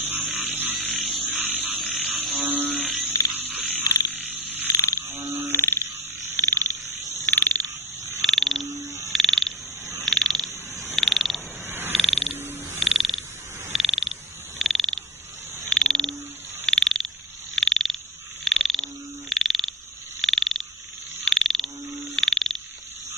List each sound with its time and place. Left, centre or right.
0.0 s a sound: right
1.1 s frog: right
2.3 s electric toothbrush: right
3.3 s frog: right
4.6 s frog: left
5.0 s frog: right
5.5 s frog: left
8.2 s frog: centre
8.6 s frog: right
9.1 s frog: centre
11.6 s frog: right
11.9 s a sound: centre
12.7 s frog: centre